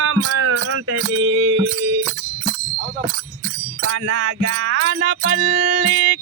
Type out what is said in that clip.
మంటివి. Banaganapalli.